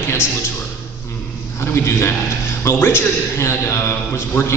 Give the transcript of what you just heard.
Cancel the tour. How do we do that? Well, Richard was working.